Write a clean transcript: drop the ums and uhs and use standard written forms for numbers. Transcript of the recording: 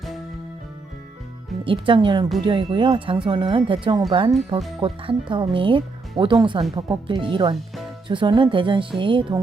입장료는 무료이고요. 장소는 대청호반 벚꽃 한터 및 오동선 벚꽃길 1원, 주소는 대전시